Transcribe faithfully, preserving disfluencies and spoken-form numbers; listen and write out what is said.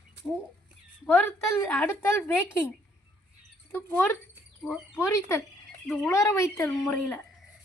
உ- பொறுத்தல், அடுத்தல் பேக்கிங். இது பொறு பொ- பொரித்தல். இது உலர வைத்தல் முறையில்.